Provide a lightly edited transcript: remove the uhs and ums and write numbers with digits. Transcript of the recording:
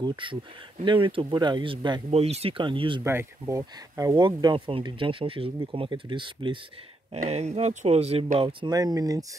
Go through. You don't need to bother use bike, but you still can use bike. But I walked down from the junction, which is Ugboko Market, to this place, and that was about 9 minutes.